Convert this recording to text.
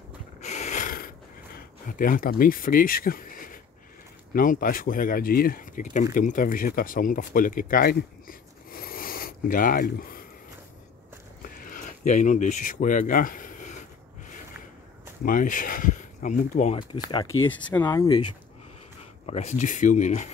A terra tá bem fresca, não tá escorregadia, porque aqui também tem muita vegetação, muita folha que cai, galho, e aí não deixa escorregar. Mas tá muito bom aqui esse cenário mesmo, parece de filme, né?